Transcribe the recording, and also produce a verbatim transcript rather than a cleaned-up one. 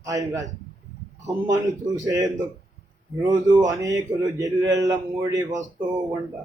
ఆయన రాసి అమ్మను చూసేందుకు రోజు అనేకులు జిల్లెళ్ళమూడి వస్తూ ఉంటారు.